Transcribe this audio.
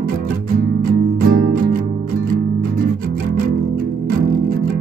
(no speech)